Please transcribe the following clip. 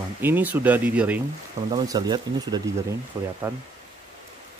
Ini sudah didering, teman-teman bisa lihat ini sudah didering, kelihatan.